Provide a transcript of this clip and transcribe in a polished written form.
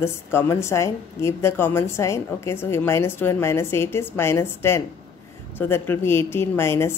This common sign, give the common sign. Okay, so here minus 2 and minus 8 is minus 10. So that will be 18 minus